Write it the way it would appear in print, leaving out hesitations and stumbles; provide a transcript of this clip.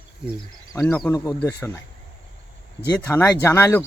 অন্য কোনো উদ্দেশ্য নাই। যে থানায় জানাইলো।